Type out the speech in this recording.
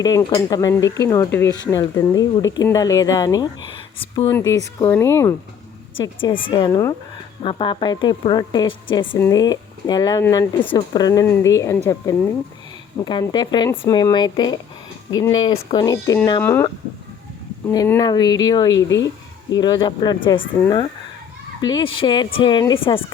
ఇంకొంతమందికి నోటిఫికేషన్ వెళ్తుంది. ఉడికిందా లేదా అని స్పూన్ తీసుకొని చెక్ చేశాను. మా పాప అయితే ఇప్పుడు టేస్ట్ చేసింది. ఎలా ఉందంటే సూపర్ ఉంది అని చెప్పింది. ఇంకా అంతే ఫ్రెండ్స్, మేమైతే గిన్నె వేసుకొని తిన్నాము. నిన్న వీడియో ఇది, ఈరోజు అప్లోడ్ చేస్తున్నా. ప్లీజ్ షేర్ చేయండి, సబ్స్క్రైబ్.